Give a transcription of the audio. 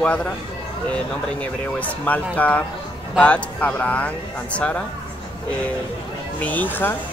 Cuadra, el nombre en hebreo es Malka Bat Abraham Ansara. Mi hija.